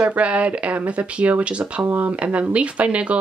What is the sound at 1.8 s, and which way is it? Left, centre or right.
Speech, right.